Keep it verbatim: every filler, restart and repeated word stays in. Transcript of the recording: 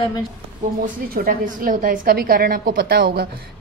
वो मोस्टली छोटा क्रिस्टल होता है, इसका भी कारण आपको पता होगा।